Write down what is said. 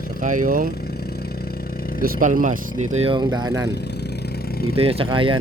Saka yung Dos Palmas, dito yung daanan. Dito yung sakayan.